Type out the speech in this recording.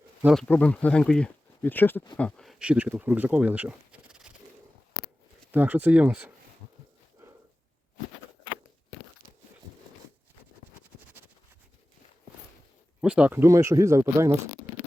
Зараз спробуємо легенько її відчистити. А, щіточка тут рюкзакову я лишив. Так, що це є у нас? Ось так. Думаю, що гільза випадає у нас.